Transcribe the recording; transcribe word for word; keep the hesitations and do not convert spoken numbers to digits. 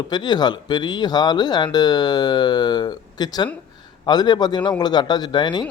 பெரிய ஹால், பெரிய hall and kitchen. அதுலேயே பார்த்தீங்கன்னா உங்களுக்கு அட்டாச் டைனிங்.